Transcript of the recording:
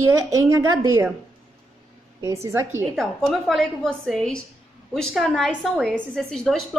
E é em HD. Esses aqui. Então, como eu falei com vocês, os canais são esses. Esses dois